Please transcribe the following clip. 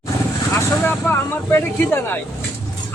আসলে আপা, আমার পেটে খিদা নাই।